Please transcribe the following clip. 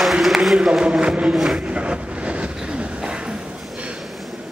Di finirlo con un po' di musica.